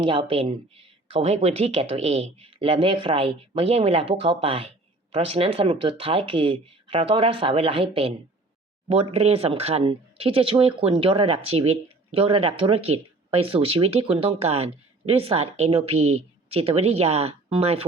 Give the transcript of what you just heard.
ยาวเป็น เขาให้พื้นที่แก่ตัวเอง และไม่ให้ใครมาแย่งเวลาพวกเขาไป เพราะฉะนั้นสรุปสุดท้ายคือ เราต้องรักษาเวลาให้เป็น บทเรียนสำคัญที่จะช่วยให้คุณยกระดับชีวิต ยกระดับธุรกิจไปสู่ชีวิตที่คุณต้องการ ด้วยศาสตร์ NLP จิตวิทยา Mindfulness.